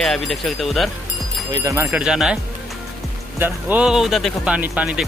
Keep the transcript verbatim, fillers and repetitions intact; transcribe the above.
अभी देख सकते हो उधर, वो इधर मार्केट जाना है। इधर ओ उधर देखो पानी पानी देखो।